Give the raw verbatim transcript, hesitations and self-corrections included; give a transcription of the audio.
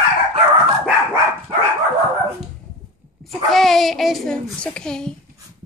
It's okay, Elfe. It's okay.